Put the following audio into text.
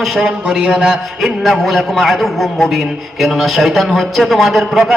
অনুসরণ করিও না। ইন্নাহু লাকুম আদুউম মুবিন, কেননা শয়তান হচ্ছে তোমাদের প্রকাশ।